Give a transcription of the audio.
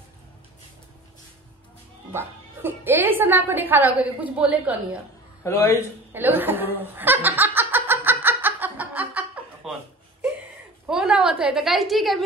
वाह, ऐसा ना को खड़ा होकर कुछ बोले कनी है। Hello guys. Hello. Phone. Phone आवत है तो गाइस ठीक है।